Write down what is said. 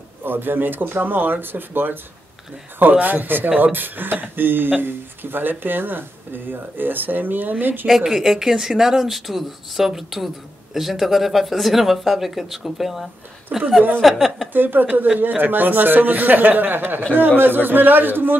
Obviamente comprar uma Org Surfboards, né? Óbvio, isso é óbvio. E que vale a pena. E essa é a minha dica. É que ensinaram-nos tudo, sobre tudo. A gente agora vai fazer uma fábrica, desculpem lá. Não tem problema, tem pra toda a gente, mas nós somos os melhores. Não, mas os melhores do mundo.